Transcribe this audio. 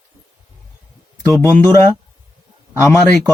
তো বন্ধুরা, আমার এই